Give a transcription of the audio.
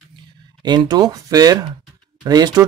into फिर raise to.